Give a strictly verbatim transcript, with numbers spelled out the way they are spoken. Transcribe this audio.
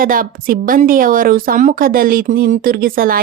ಸಿಬ್ಬಂದಿಯವರ ಸಮ್ಮುಖದಲ್ಲಿ ಹಿಂತಿರುಗಿಸಲಾಯಿತು.